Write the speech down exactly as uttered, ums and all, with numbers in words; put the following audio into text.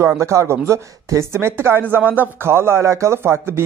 Anda kargomuzu teslim ettik. Aynı zamanda K'la alakalı farklı.